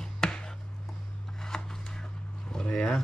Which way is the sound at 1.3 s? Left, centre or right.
Centre.